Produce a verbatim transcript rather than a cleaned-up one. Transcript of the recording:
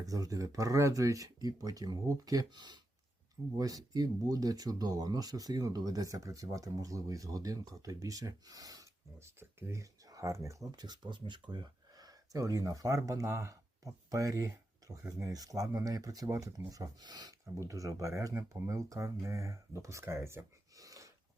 Як завжди, випереджують, і потім губки. Ось і буде чудово. Ну, що все рівно доведеться працювати, можливо, із годинку, а то й більше. Ось такий гарний хлопчик з посмішкою. Це олійна фарба на папері. Трохи з нею складно нею працювати, тому що треба бути дуже обережним, помилка не допускається.